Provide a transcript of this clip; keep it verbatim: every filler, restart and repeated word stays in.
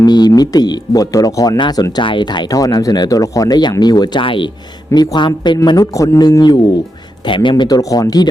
มีมิติบทตัวละครน่าสนใจ ถ่ายทอดนำเสนอตัวละครได้อย่างมีหัวใจ มีความเป็นมนุษย์คนหนึ่งอยู่ แถมยังเป็นตัวละครที่